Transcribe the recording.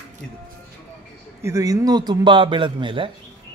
ಇದು ಇನ್ನೂ ತುಂಬ ಬೆಳೆದ ಮೇಲೆ.